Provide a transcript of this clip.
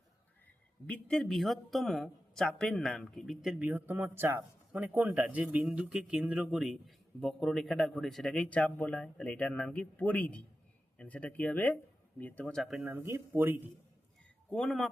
বৃত্তের বৃহত্তম চাপের নাম কি? বৃত্তের বৃহত্তম চাপ মানে কোনটা? যে বিন্দুকে কেন্দ্র করে বক্ররেখাটা ঘোরে সেটাকেই চাপ বলা হয়। তাহলে এটার নাম কি? পরিধি। সেটা কি হবে? বৃহত্তম চাপের নাম কি? পরিধি। কোন মাপ